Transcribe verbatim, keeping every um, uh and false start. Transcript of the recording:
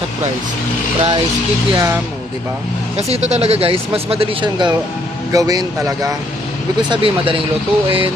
Fries. Fries, kikiam, oh, di ba? Kasi ito talaga guys, mas madali siyang gaw- gawin talaga. Ibig ko sabihin, madaling lutuin.